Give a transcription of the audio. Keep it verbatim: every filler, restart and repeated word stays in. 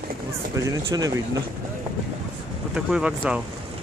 Господи, ничего не видно. Вот такой вокзал.